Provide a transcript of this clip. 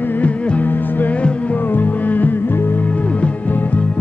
Stand by me.